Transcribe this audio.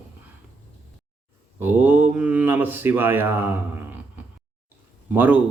ఓం నమ శివాయ. మరో.